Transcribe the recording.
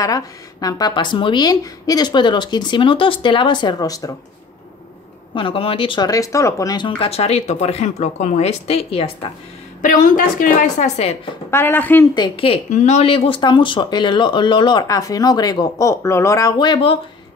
La empapas muy bien y después de los 15 minutos te lavas el rostro. Bueno, como he dicho, el resto lo pones en un cacharrito, por ejemplo, como este, y ya está. Preguntas que me vais a hacer. Para la gente que no le gusta mucho el olor a fenogreco o el olor a huevo,